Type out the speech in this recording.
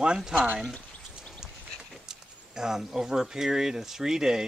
One time, over a period of 3 days.